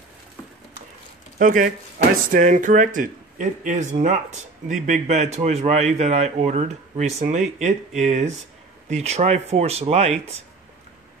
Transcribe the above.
Okay, I stand corrected. It is not the Big Bad Toys Ryu that I ordered recently. It is the Triforce Light.